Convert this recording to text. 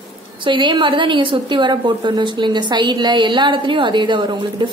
So இதே மாதிரி தான் நீங்கள் சுற்றி வர போட்டு வரணும்னு வச்சுக்கோங்களேன். இந்த சைடில் எல்லா இடத்துலையும் அதே தான் வரும் உங்களுக்கு.